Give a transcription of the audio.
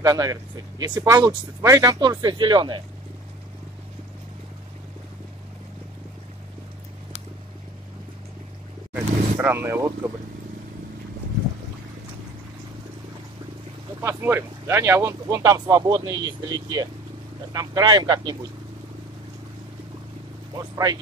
Да, наверное, сегодня. Если получится. Смотри, там тоже все зеленое. Какая странная лодка, блин. Ну, посмотрим. Да, не, а вон там свободные есть вдалеке. Там краем как-нибудь. Может, пройдем.